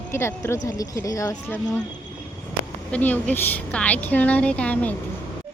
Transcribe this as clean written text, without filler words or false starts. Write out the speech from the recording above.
ती रात्र झाली खेडेगाव असल्यामुळं. पण योगेश काय खेळणार आहे काय माहिती.